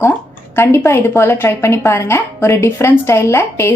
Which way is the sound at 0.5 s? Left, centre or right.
Left.